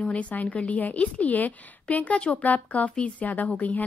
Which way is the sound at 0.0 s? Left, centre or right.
Left.